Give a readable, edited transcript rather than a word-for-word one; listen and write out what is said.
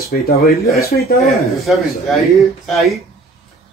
Respeitava ele, ele respeitava, né? Justamente. Aí saí.